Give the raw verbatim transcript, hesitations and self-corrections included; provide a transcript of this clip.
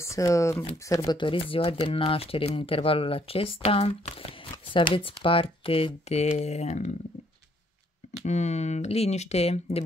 Să sărbătoriți ziua de naștere în intervalul acesta, să aveți parte de mm, liniște, de